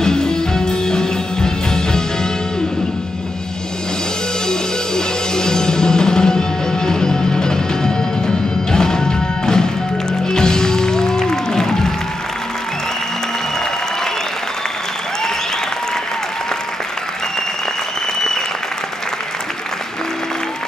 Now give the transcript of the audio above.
(no speech)